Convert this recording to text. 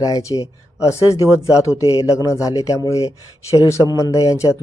राहायचे. असेच दिवस जात होते. लग्न झाले त्यामुळे शरीरसंबंध यांच्यात.